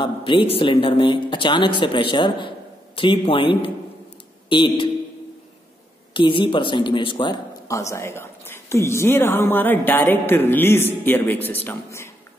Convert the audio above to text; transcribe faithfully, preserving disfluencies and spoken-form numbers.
Brake cylinder में अचानक से pressure three point eight kg per centimetre square आ जाएगा। तो ये रहा हमारा direct release air brake system.